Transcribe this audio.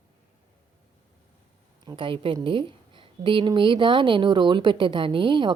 ఇంకా అయిపోయింది. దీని మీద నేను రోల్ పెట్టేదాన్ని.